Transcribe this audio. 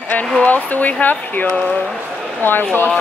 And who else do we have here? Why?